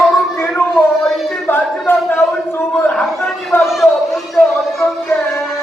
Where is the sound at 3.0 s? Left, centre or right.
Centre.